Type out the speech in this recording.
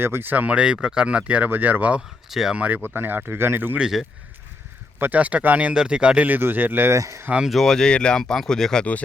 બે પૈસા મળે એ પ્રકારના અત્યારે બજાર ભાવ છે. અમારી પોતાની 8 વીઘાની ડુંગળી છે. 50% આની અંદરથી કાઢી લીધું છે, એટલે આમ જોવા જઈએ એટલે આમ પાંખું દેખાતું હશે.